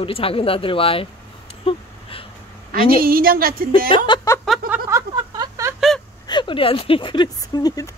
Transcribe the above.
우리 작은 아들 왈. 아니, 인형 같은데요? 우리 아들이 그랬습니다.